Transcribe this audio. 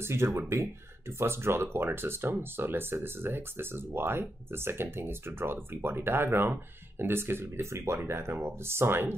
Procedure would be to first draw the coordinate system. So let's say this is X, this is Y. The second thing is to draw the free body diagram. In this case, it will be the free body diagram of the sign.